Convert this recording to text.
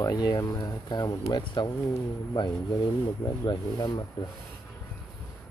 Anh em cao 1m67 cho đến 1m75 mặc được.